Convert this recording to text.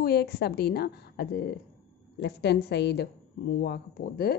2x அப்படின்னா அது left hand side move ஆக போகுது.